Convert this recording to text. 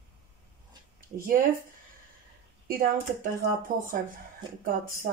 Եվ իրան կտեղափոխեմ կաթսա։